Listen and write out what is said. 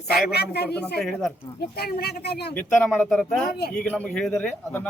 ಸಾಹೇಬ್ರು ನಮ್ಗೆ ಕೊಡ್ತಾನಂತ ಹೇಳಿದಾರೆ. ಬಿತ್ತನೆ ಮಾಡತ್ತಾರತ್ತ ಈಗ ನಮ್ಗೆ ಹೇಳಿದಾರೆ ಅದನ್ನ.